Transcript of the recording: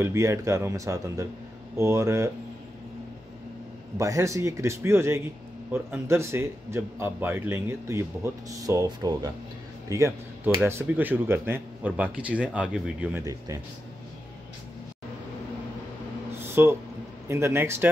भी ऐड कर रहा हूँ मैं साथ अंदर, और बाहर से ये क्रिस्पी हो जाएगी और अंदर से जब आप बाइट लेंगे तो ये बहुत सॉफ्ट होगा। ठीक है, तो रेसिपी को शुरू करते हैं और बाकी चीज़ें आगे वीडियो में देखते हैं। So in the next step।